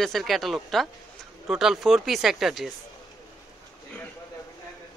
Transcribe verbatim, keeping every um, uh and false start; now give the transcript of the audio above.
ড্রেসের ক্যাটালগটা total four piece একটা dress.